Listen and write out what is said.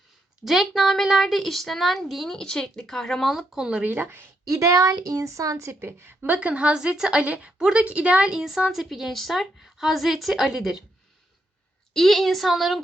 Cenknamelerde işlenen dini içerikli kahramanlık konularıyla ideal insan tipi. Bakın Hazreti Ali, buradaki ideal insan tipi gençler Hazreti Ali'dir. İyi insanların